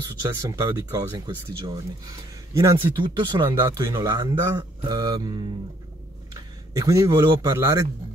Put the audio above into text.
Successo un paio di cose in questi giorni. Innanzitutto sono andato in Olanda e quindi vi volevo parlare.